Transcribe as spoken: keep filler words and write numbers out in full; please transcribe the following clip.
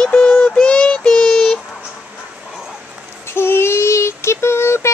Boo baby. Peekaboo.